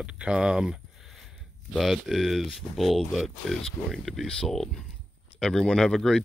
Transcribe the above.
.com. That is the bull that is going to be sold. Everyone have a great